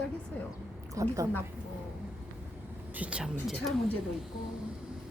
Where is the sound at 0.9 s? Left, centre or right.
Right.